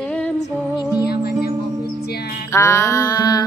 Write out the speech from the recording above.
Ini awannya mau hujan.